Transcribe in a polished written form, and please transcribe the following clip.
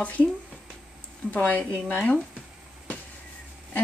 Of him via email.